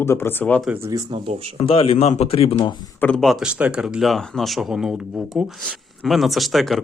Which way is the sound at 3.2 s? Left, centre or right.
Centre.